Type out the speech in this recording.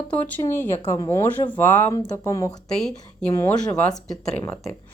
Оточенні, яка може вам допомогти і може вас підтримати.